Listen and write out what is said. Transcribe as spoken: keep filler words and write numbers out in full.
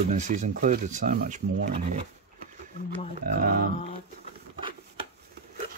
Goodness, he's included so much more in here. Oh my Um, God.